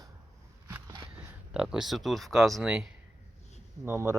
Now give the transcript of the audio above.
Так, ось тут вказаний номер.